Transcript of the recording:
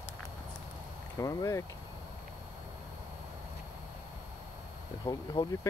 Come on back. Hold your finger.